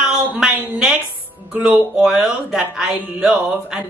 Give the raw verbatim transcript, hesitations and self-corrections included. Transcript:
Now, my next glow oil that I love, and